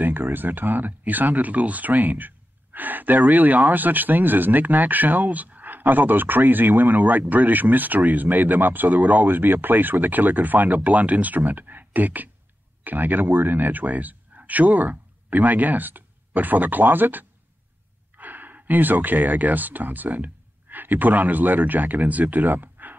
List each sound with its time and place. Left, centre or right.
0.0 s speech: right